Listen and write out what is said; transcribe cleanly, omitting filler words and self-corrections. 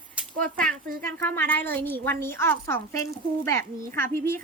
กดสั่งซื้อกันเข้ามาได้เลยนี่ วันนี้ออก2เส้นคู่แบบนี้ค่ะพี่ๆ